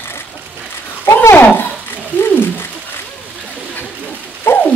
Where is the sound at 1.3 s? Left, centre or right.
Left.